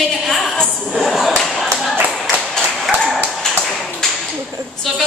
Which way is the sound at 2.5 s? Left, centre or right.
Centre.